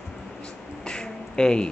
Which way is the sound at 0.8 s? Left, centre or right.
Centre.